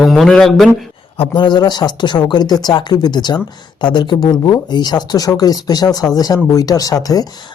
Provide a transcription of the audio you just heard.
মনে রাখবেন, আপনারা যারা স্বাস্থ্য সহকারীতে চাকরি পেতে চান তাদেরকে বলবো এই স্বাস্থ্য সহকারী স্পেশাল সাজেশন বইটার সাথে।